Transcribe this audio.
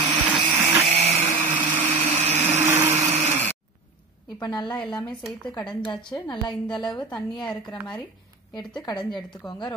இப்போ நல்லா எல்லாமே சேர்த்து கடைஞ்சாச்சு. நல்லா இந்த அளவு தண்ணியாக இருக்கிற மாதிரி எடுத்து கடைஞ்சி எடுத்துக்கோங்க.